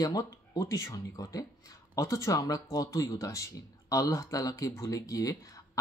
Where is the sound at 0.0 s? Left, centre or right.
Left.